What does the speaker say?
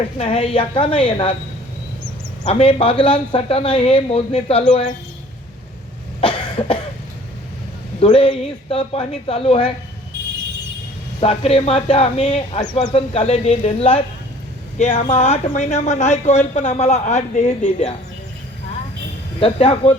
प्रश्न आहे, या का नाही येणार? आम्ही बागलान सटाणा हे मोजणी चालू आहे, धुळे ही स्थळ पाहणी चालू आहे. साखरे मात्या आम्ही आश्वासन काले दे देनलात की आम्हा 8 महिन्यामा नाही कळेल, पण आम्हाला 8 देह दे द्या. तर त्या.